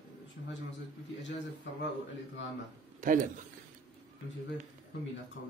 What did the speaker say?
شو هاجم في أجاز الفراء الإدغام. فلمك. حمل قول.